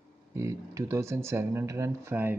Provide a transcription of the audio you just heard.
2705.